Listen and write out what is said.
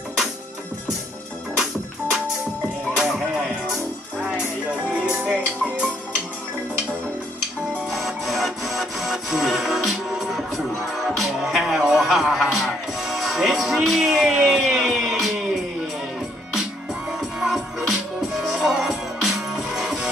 Hey, yo, do your thing, kid. Yeah. 3, 2, oh, ha, ha. Shinji!